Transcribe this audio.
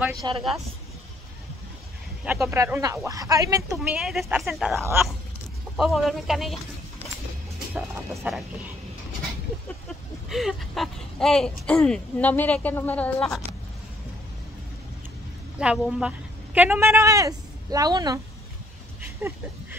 Voy a echar gas. A comprar un agua. Ay, me entumí de estar sentada abajo. No puedo mover mi canilla. Esto va a pasar aquí. Ey, no miré qué número es la bomba. ¿Qué número es? La 1.